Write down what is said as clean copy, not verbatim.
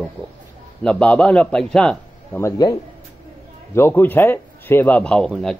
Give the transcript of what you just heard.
को, न बाबा न पैसा, समझ गई? जो कुछ है सेवा भाव होना।